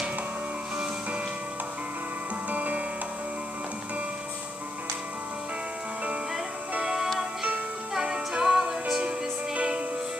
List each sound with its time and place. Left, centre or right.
2.5 s music: right
6.8 s music: centre
9.5 s music: right